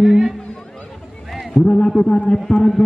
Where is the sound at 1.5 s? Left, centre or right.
Centre.